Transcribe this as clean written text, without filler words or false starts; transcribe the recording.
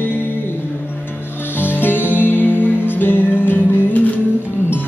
He's been in.